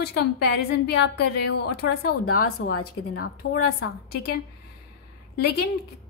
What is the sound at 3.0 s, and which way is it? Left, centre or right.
Speech, left.